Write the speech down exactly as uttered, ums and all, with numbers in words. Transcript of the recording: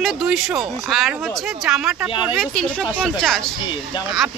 দুইশো, আর হচ্ছে জামাটা পড়বে তিনশো পঞ্চাশ।